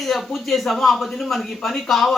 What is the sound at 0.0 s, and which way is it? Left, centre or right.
A man's voice, centre.